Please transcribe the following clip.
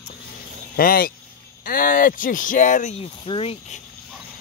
Hey, that's your shadow, you freak.